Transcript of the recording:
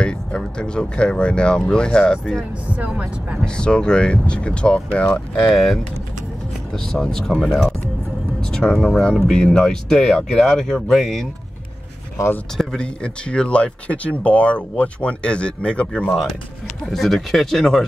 Everything's okay right now. I'm really happy. She's doing so much better. So great. She can talk now, and the sun's coming out. It's turning around to be a nice day out. Get out of here, rain. Positivity into your life. Kitchen, bar, which one is it? Make up your mind. Is it a kitchen or